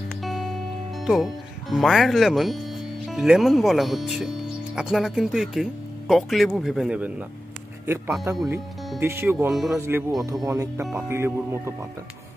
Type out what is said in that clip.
তো মায়ার lemon lemon বলা হচ্ছে, আপনারা কিন্তু একে টক লেবু ভেবে নেবেন না। এর পাতাগুলি দেশীয় গন্ধরাজ লেবু অথবা অনেকটা পাতি লেবুর মতো পাতা।